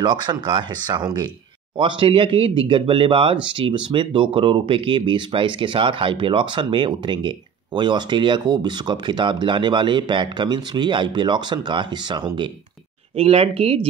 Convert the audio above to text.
Auction का हिस्सा होंगे। ऑस्ट्रेलिया के दिग्गज बल्लेबाज स्टीव स्मिथ 2 करोड़ रुपए के बेस प्राइस के साथ आईपीएल ऑक्शन में उतरेंगे। वहीं ऑस्ट्रेलिया को विश्व कप खिताब दिलाने वाले पैट कमिंस भी आईपीएल ऑक्शन का हिस्सा होंगे। इंग्लैंड के।